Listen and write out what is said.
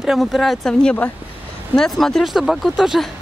Прям упираются в небо. Но я смотрю, что Баку тоже.